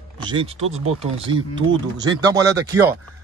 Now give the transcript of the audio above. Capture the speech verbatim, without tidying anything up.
Gente, todos os botãozinhos, tudo. Gente, dá uma olhada aqui, ó.